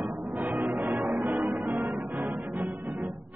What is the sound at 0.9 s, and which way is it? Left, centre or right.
Music, right.